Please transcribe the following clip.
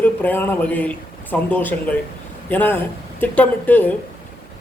பிரயாண வகையில் சந்தோஷங்கள் என திட்டமிட்டு.